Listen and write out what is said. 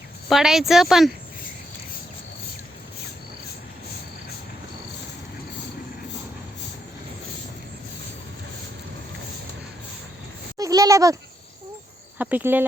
पडायचं पण. पिकलेला आहे बघ, हा पिकलेला.